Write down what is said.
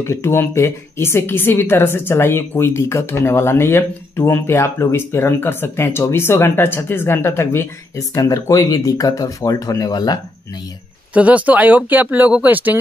कि 2 ओम पे इसे किसी भी तरह से चलाइए, कोई दिक्कत होने वाला नहीं है। 2 ओम पे आप लोग इस पे रन कर सकते हैं, 24 घंटा 36 घंटा तक भी इसके अंदर कोई भी दिक्कत और फॉल्ट होने वाला नहीं है। तो दोस्तों I hope कि आप लोगों को इस।